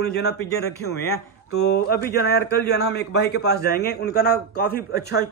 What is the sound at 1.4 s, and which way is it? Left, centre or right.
Speech, left.